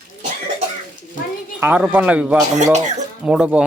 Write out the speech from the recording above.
ఆరు పనుల విభాగంలో మూడో బహుమతి.